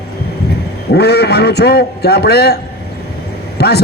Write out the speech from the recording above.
હું એવું માનું છું કે આપણે 5.